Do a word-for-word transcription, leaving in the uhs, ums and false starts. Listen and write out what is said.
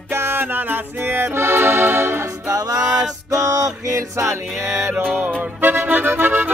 A la sierra, hasta Vasco Gil salieron.